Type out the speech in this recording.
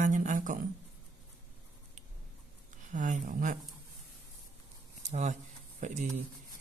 Nhân A cộng 2 phải không ạ? Rồi, vậy thì.